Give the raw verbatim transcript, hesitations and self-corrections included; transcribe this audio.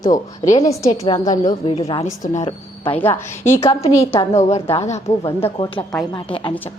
తో real estate రంగంలో వీళ్ళు రాణిస్తున్నారు. పైగా ఈ కంపెనీ టర్నోవర్ దాదాపు వంద కోట్ల పైమాటే అని చెప్పాలి.